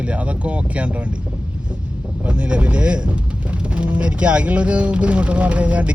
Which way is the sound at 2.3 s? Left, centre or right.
Right.